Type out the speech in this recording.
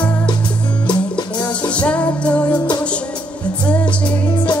每个表情下都有故事和自己。